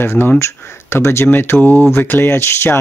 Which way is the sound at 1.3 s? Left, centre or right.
Left.